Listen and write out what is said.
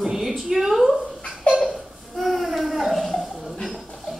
Greet you.